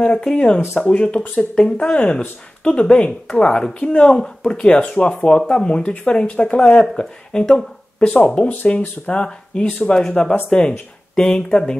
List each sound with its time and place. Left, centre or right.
0.0 s speech: centre
5.4 s speech: centre
5.7 s speech: left